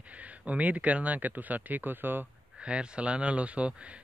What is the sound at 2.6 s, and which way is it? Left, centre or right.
Speech, centre.